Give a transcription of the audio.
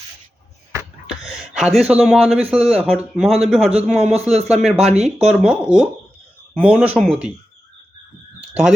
হাদিস হলো মহানবী হযরত মুহাম্মদ সাল্লাল্লাহু আলাইহি ওয়াসাল্লামের বাণী, কর্ম ও মৌন সম্মতি। তো হাদিস।